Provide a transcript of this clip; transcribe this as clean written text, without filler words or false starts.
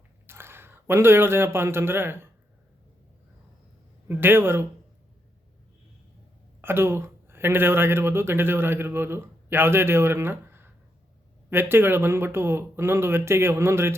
ಒಂದು ಹೇಳೋದೇನಪ್ಪ ಅಂತಂದರೆ, ದೇವರು ಅದು ಹೆಣ್ಣು ದೇವರಾಗಿರ್ಬೋದು, ಗಂಡು ದೇವರಾಗಿರ್ಬೋದು, ಯಾವುದೇ ದೇವರನ್ನು ವ್ಯಕ್ತಿಗಳು ಬಂದ್ಬಿಟ್ಟು ಒಂದೊಂದು ವ್ಯಕ್ತಿಗೆ ಒಂದೊಂದು ರೀತಿ.